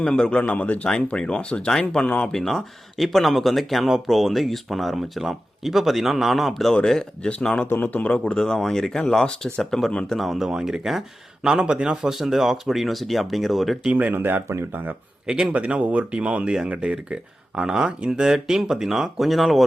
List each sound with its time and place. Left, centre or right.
0.0 s speech: left
1.0 s speech: centre
2.0 s a man's voice: left
2.3 s speech: centre
6.8 s speech: centre
7.4 s speech: left
7.7 s a man's voice: left
8.1 s speech: centre
10.2 s speech: centre
11.4 s speech: centre
13.9 s speech: right
15.3 s speech: centre